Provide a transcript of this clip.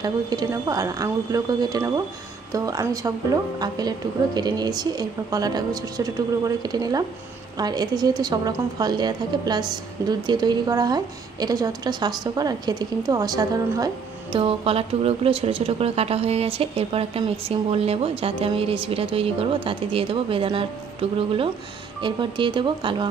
কেটে নেবো আর আঙুরগুলোকেও কেটে নেবো। তো আমি সবগুলো আপেলের টুকরো কেটে নিয়েছি। এরপর কলাটাকেও ছোটো ছোটো টুকরো করে কেটে নিলাম। আর এতে যেহেতু সব রকম ফল দেওয়া থাকে, প্লাস দুধ দিয়ে তৈরি করা হয়, এটা যতটা স্বাস্থ্যকর আর খেতে কিন্তু অসাধারণ হয়। তো কলার টুকরোগুলো ছোটো ছোটো করে কাটা হয়ে গেছে। এরপর একটা মিক্সিং বোল নেব, যাতে আমি এই রেসিপিটা তৈরি করব। তাতে দিয়ে দেবো বেদানার টুকরোগুলো। এরপর দিয়ে দেবো কালো।